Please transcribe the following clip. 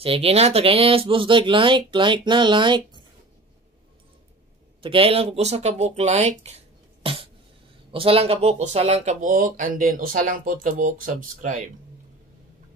Sige na, tagay na Boss Dag, like, like na, like. Tagay lang kung usa ka buok like. Usa lang ka buok, usa lang ka buok, and then usa lang pod ka buok subscribe.